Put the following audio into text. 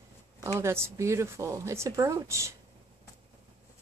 Oh, that's beautiful. It's a brooch.